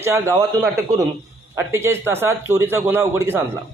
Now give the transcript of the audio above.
गावातून अटक करून 48 तासात चोरीचा गुन्हा उघडकीस आणला.